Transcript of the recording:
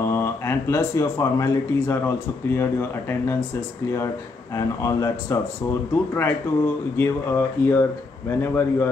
And plus your formalities are also cleared, your attendance is cleared and all that stuff. So do try to give a ear whenever you are.